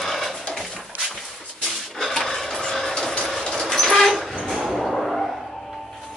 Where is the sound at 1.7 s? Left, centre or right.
Centre.